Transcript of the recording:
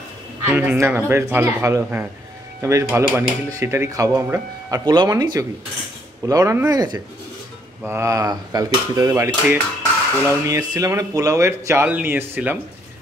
না না, বেশ ভালো ভালো, হ্যাঁ বেশ ভালো বানিয়েছিল, সেটারই খাবো আমরা। আর পোলাও বানিয়েছো কি? পোলাও রান্না হয়ে গেছে? বাহ, কালকে স্মিতাদের বাড়ি থেকে পোলাও নিয়ে এসেছিলাম, মানে পোলাওয়ের চাল নিয়ে এসেছিলাম।